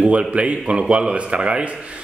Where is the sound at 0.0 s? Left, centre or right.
Right.